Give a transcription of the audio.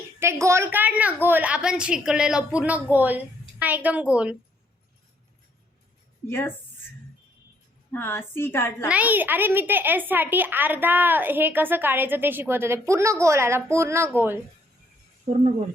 ते गोल काढ ना, गोल. आपण शिकलेलो पूर्ण गोल. हा, एकदम गोल. यस, हा सी काढला. नाही, अरे मी ते एस साठी अर्धा हे कसं काढायचं ते शिकवत होते. पूर्ण गोल आला, पूर्ण गोल. पूर्ण गोल.